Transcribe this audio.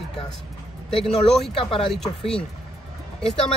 Tecnológica para dicho fin. Esta